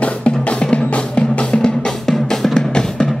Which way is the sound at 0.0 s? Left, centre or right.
Left.